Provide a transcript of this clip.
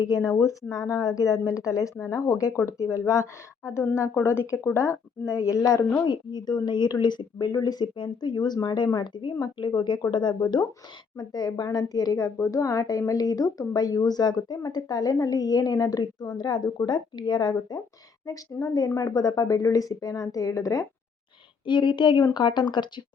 ನಾವು ಸ್ನಾನ ಆಗಿದಾದಮೇಲೆ ತಲೆ ಸ್ನಾನ ಹೊಗೆ ಕೊಡ್ತೀವಲ್ವ, ಅದನ್ನು ಕೊಡೋದಕ್ಕೆ ಕೂಡ ಎಲ್ಲರೂ ಇದನ್ನು ಈರುಳ್ಳಿ ಸಿಪ್ಪೆ, ಬೆಳ್ಳುಳ್ಳಿ ಸಿಪ್ಪೆ ಅಂತೂ ಯೂಸ್ ಮಾಡೇ ಮಾಡ್ತೀವಿ. ಮಕ್ಳಿಗೆ ಹೊಗೆ ಕೊಡೋದಾಗ್ಬೋದು ಮತ್ತು ಬಾಣಂತಿಯರಿಗಾಗ್ಬೋದು, ಆ ಟೈಮಲ್ಲಿ ಇದು ತುಂಬ ಯೂಸ್ ಆಗುತ್ತೆ. ಮತ್ತು ತಲೆಯಲ್ಲಿ ಏನೇನಾದರೂ ಇತ್ತು ಅಂದರೆ ಅದು ಕೂಡ ಕ್ಲಿಯರ್ ಆಗುತ್ತೆ. ನೆಕ್ಸ್ಟ್ ಇನ್ನೊಂದು ಏನು ಮಾಡ್ಬೋದಪ್ಪ ಬೆಳ್ಳುಳ್ಳಿ ಸಿಪ್ಪೆನ ಅಂತ ಹೇಳಿದ್ರೆ, ಈ ರೀತಿಯಾಗಿ ಒಂದು ಕಾಟನ್ ಕರ್ಚಿಫ್.